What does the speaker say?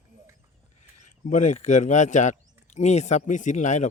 บ่ได้เกิดว่าจากมีทรัพย์มีสินหลายดอก